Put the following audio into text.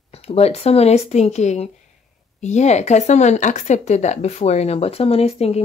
But someone is thinking, yeah, because someone accepted that before, you know, but someone is thinking,